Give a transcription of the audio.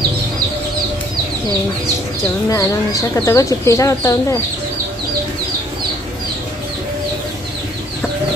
Chỗ mẹ nó sẽ có tới có chụp phí ra tới đây.